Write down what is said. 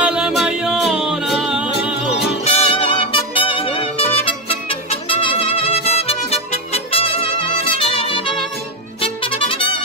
Alma llora.